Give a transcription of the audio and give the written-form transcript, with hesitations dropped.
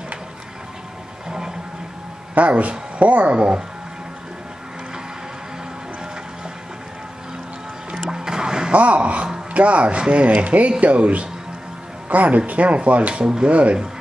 That was horrible. Oh, gosh, dang, I hate those. God, their camouflage is so good.